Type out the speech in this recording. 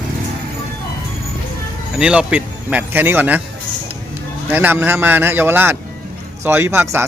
อันนี้เราปิดแมตช์แค่นี้ก่อนนะ แนะนำนะฮะมานะเยาวราช ซอยพิพากษา